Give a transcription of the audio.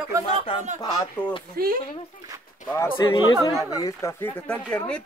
Que matan patos. ¿Sí? Patos, ¿Sí dicen? La vista, sí, que están tiernitos.